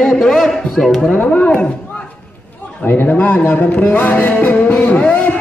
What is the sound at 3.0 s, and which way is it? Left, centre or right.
Speech, left.